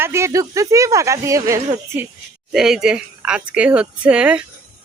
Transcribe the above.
দিয়ে ঢুকতেছি, ফাঁকা দিয়ে বের হচ্ছি। এই যে আজকে হচ্ছে।